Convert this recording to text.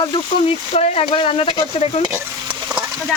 দুঃখ মিক্স করে একবারে রান্নাটা করছে দেখুন।